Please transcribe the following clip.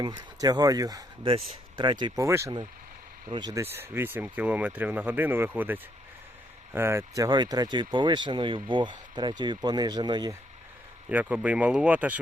Тягаю десь третій повишений. Коротше, десь 8 км на годину виходить. Тягаю третьою повишеною, бо третьою пониженої якоби й малувата.